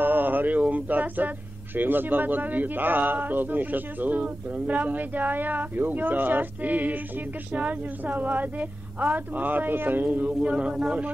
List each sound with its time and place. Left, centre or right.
0.0 s a sound: right
1.8 s speech: right
10.4 s speech: right